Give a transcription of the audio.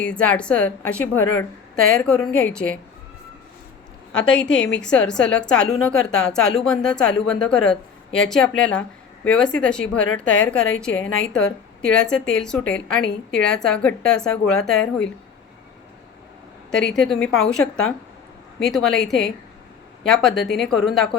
जाडसर अशी भरड तयार करून घ्यायची आहे. आता इथे मिक्सर सलग चालू न करता चालू बंद चालू बंद करत याची आपल्याला व्यवस्थित अशी भरड तयार करायची आहे, नाहीतर तिळाचे तेल सुटेल आणि तिळाचा घट्ट असा गोळा तयार होईल. तर इथे तुम्ही पाहू शकता, मी तुम्हाला इथे या पद्धतीने करून दाखवत.